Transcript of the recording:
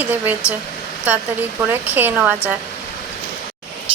খিদে পেয়েছে, তাড়াতাড়ি করে খেয়ে নেওয়া যায়।